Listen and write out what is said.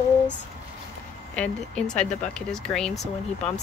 Holes, and inside the bucket is grain, so when he bumps